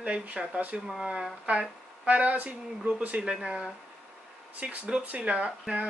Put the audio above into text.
Live siya, tapos yung mga, para kasing grupo sila na, six group sila na.